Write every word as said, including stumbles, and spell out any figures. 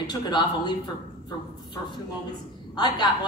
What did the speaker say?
I took it off only for, for, for a few moments. I've got one.